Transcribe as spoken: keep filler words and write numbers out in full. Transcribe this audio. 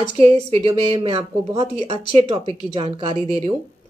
आज के इस वीडियो में मैं आपको बहुत ही अच्छे टॉपिक की जानकारी दे रही हूँ।